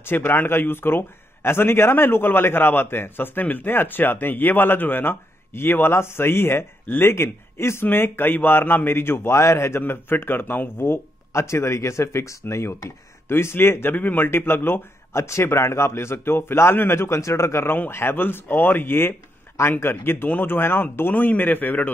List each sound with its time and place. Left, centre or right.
0.0 s a man's voice: left